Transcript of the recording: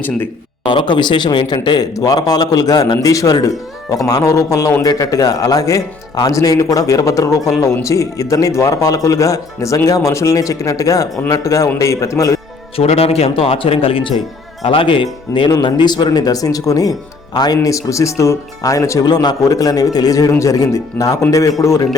మరొక విశేషం ఏంటంటే ద్వారపాలకులుగా నందీశ్వరుడు ఒక మానవ రూపంలో ఉండేటట్టుగా, అలాగే ఆంజనేయుని కూడా వీరభద్ర రూపంలో ఉంచి ఇద్దరిని ద్వారపాలకులుగా నిజంగా మనుషుల్ని చెక్కినట్టుగా ఉన్నట్టుగా ఉండే ఈ ప్రతిమలు చూడడానికి ఎంతో ఆశ్చర్యం కలిగించాయి. అలాగే నేను నందీశ్వరుని దర్శించుకొని ఆయన్ని స్పృశిస్తూ ఆయన చెవిలో నా కోరికలు అనేవి తెలియజేయడం జరిగింది. నాకుండేవి ఎప్పుడు రెండే.